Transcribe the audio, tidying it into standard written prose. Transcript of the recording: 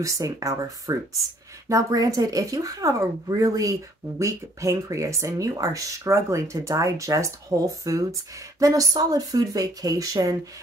Juicing our fruits. Now, granted, if you have a really weak pancreas and you are struggling to digest whole foods, then a solid food vacation